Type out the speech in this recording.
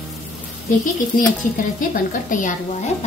देखिए कितनी अच्छी तरह से बनकर तैयार हुआ है।